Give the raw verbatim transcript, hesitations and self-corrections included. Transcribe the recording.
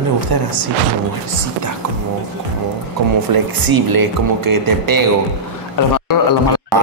Le gustan así como mujercitas, como, como, como flexibles, como que te pego. A los, a los.